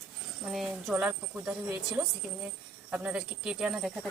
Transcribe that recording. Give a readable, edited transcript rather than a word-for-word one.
মানে জলার পুকুর ধারে হয়েছিল, সেখানে আপনাদেরকে কেটে আনা দেখাতে।